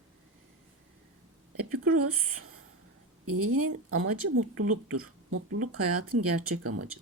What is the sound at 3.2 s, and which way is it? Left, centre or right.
A woman's voice, right.